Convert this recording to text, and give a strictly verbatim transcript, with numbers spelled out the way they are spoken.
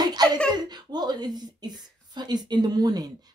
Like, I, what is it's, it's in the morning.